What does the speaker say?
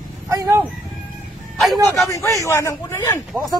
Ay, no! Ano gagawin ko eh? Iwanan ko na yan. Baka.